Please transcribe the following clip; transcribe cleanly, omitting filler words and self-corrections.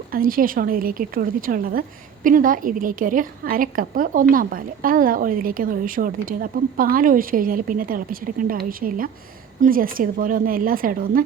അതിനുശേഷമാണ് ഇതിലേക്ക് ഇട്ട് കൊടുത്തിട്ടുള്ളത്. പിന്നെ ഇതാ ഇതിലേക്കൊരു അര കപ്പ് ഒന്നാം പാൽ അത് ഇതിലേക്കൊന്ന് ഒഴിച്ചു കൊടുത്തിട്ടുണ്ട്. അപ്പം പാൽ ഒഴിച്ച് കഴിഞ്ഞാൽ പിന്നെ തിളപ്പിച്ചെടുക്കേണ്ട ആവശ്യമില്ല. ഒന്ന് ജസ്റ്റ് ഇതുപോലെ ഒന്ന് എല്ലാ സൈഡും ഒന്ന്.